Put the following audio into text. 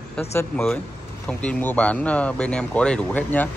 Rất rất mới. Thông tin mua bán bên em có đầy đủ hết nhá.